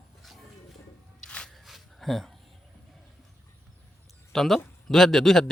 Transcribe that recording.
হ্যাঁ, টান দাও, দুই হাত দিয়ে, দুই হাত দিয়ে।